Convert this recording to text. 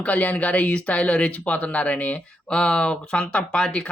కళ్యాణ్ గారే ఈ స్థాయిలో రెచ్చిపోతున్నారని, సొంత పార్టీ.